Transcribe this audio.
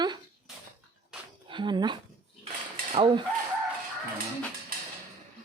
ฮ้อนเนาะ เอา